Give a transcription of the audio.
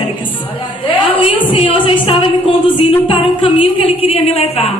Ali o Senhor já estava me conduzindo para o caminho que Ele queria me levar.